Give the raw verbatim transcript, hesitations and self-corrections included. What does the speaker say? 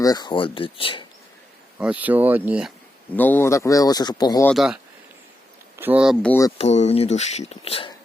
Виходить. От сьогодні знову так виявилося, що погода. Вчора були проливні дощі тут.